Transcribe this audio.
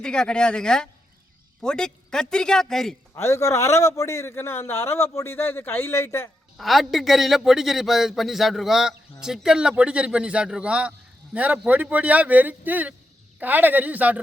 கத்திரிக்காய் கிடையாதுங்க, பொடி கத்திரிக்காய் கறி. அதுக்கு ஒரு அரவை பொடி இருக்குன்னா அந்த அரவை பொடி தான் இதுக்கு ஹைலைட்டு. ஆட்டுக்கறியில் பொடிக்கறி பண்ணி சாப்பிட்ருக்கோம், சிக்கனில் பொடிக்கறி பண்ணி சாப்பிட்ருக்கோம், நேராக பொடி பொடியாக வெறுத்து காடைக்கறியும் சாப்பிட்ருக்கோம்.